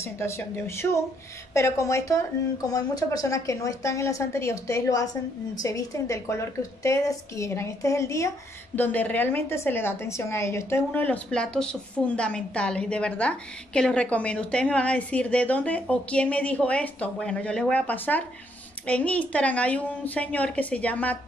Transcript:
Presentación de Oshun, pero como esto, como hay muchas personas que no están en la santería, ustedes lo hacen, se visten del color que ustedes quieran. Este es el día donde realmente se le da atención a ellos. Este es uno de los platos fundamentales, de verdad que los recomiendo. Ustedes me van a decir de dónde o quién me dijo esto. Bueno, yo les voy a pasar. En Instagram hay un señor que se llama